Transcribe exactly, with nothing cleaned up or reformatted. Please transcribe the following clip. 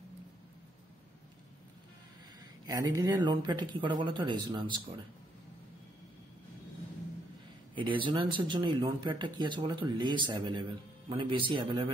অ্যানিলিনের loan পেয়ারটা কি করে বলতো? রেজোন্যান্স করে। এই রেজোন্যান্সের জন্য এই লোন পেয়ারটা কি আছে বলতো? লেস অ্যাভেলেবেল, মানে বেশি অ্যাভেলেবেল।